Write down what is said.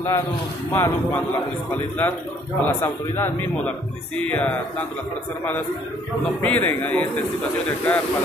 Lado malo cuando la municipalidad o las autoridades mismas, la policía, tanto las Fuerzas Armadas, no piden en esta situación de acá para